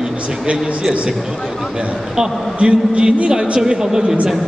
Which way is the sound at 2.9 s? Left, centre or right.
Right.